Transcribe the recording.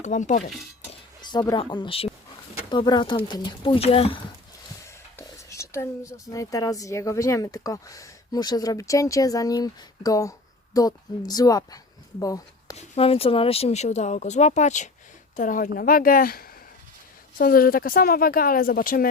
Wam powiem. Dobra, on nosi. Dobra, tamten niech pójdzie. To jest jeszcze ten mi został. No i teraz jego weźmiemy, tylko muszę zrobić cięcie, zanim go złapę, bo... No więc co, nareszcie mi się udało go złapać. Teraz chodź na wagę. Sądzę, że taka sama waga, ale zobaczymy.